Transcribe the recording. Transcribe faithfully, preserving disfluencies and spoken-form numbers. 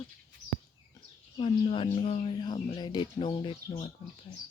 วันๆก็ไม่ทำอะไรเด็ดนงเด็ดหนวดมันไป